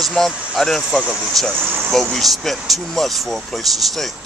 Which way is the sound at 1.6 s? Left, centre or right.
Right.